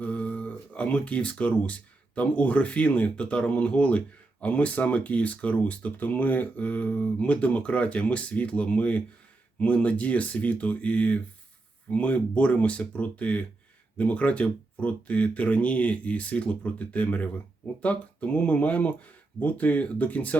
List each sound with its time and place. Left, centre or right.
0.0 s speech: centre